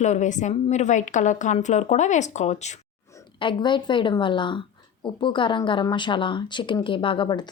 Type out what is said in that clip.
Floor వేసాం. మీరు white colour corn flour కూడా వేసుకోవచ్చు. ఎగ్ వైట్ వేయడం వల్ల ఉప్పు, కారం, గరం మసాలా చికెన్కి బాగా పడుతుంది.